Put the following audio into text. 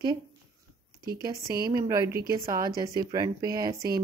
के, ठीक है। सेम एम्ब्रॉयडरी के साथ जैसे फ्रंट पे है सेम।